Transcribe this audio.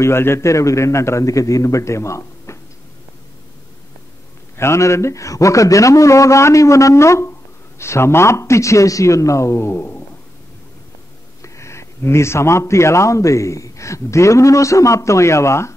ఇవాళ చెప్తే రేపటికి రెండు అంటారు. అందుకే దీన్ని బట్టేమో ఏమన్నారండి, ఒక దినములోగా నీవు నన్ను సమాప్తి చేసి ఉన్నావు. నీ సమాప్తి ఎలా ఉంది? దేవునిలో సమాప్తం అయ్యావా?